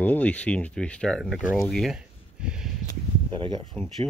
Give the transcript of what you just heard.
Lily seems to be starting to grow again that I got from June.